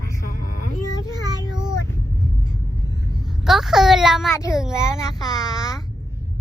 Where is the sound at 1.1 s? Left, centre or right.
Centre.